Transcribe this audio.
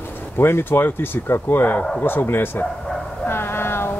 Povej mi tvoje vtisi, kako se obnese?